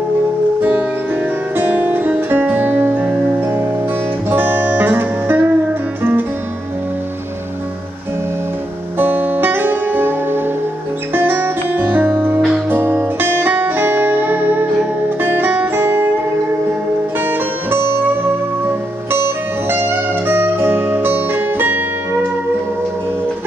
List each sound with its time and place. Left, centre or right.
1.6 s music: right
4.3 s music: right
8.9 s music: right
17.3 s music: right
19.2 s music: right